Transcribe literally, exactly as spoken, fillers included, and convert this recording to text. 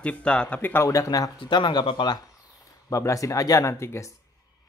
Cipta. Tapi kalau udah kena hak cipta mah nggak apa-apa lah. Bablasin aja nanti guys.